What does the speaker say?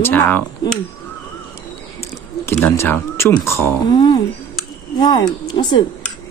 เช้า กินตอนเช้าชุ่มคอ ใช่รู้สึก